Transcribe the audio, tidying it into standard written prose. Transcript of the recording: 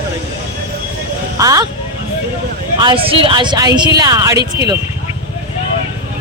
A 80, 80ला 2.5 kilo.